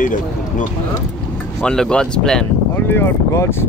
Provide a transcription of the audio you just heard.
No. On the God's plan. Only on God's.